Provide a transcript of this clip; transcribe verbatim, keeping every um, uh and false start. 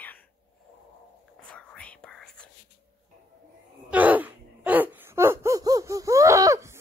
For Rebirth.